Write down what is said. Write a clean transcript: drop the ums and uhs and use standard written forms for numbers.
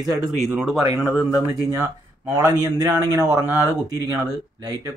ആയിട്ട് ശ്രീതുവിനോട് പറയുന്നത് എന്താണെന്ന് വെച്ച് കഴിഞ്ഞാൽ, മോളെ നീ എന്തിനാണ് ഇങ്ങനെ ഉറങ്ങാതെ കുത്തിയിരിക്കണത്, ലൈറ്റൊക്കെ